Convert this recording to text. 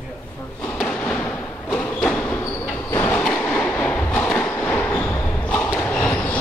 Yeah, first.